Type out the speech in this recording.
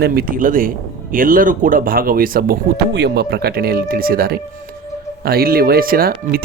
ಮಿತಿ ಇಲ್ಲದೆ ಎಲ್ಲರೂ ಕೂಡ ಭಾಗವಹಿಸಬಹುದು ಎಂಬ ಪ್ರಕಟಣೆಯಲ್ಲಿ ತಿಳಿಸಿದ್ದಾರೆ. ಇಲ್ಲಿ ವಯಸ್ಸಿನ ಮಿತಿ.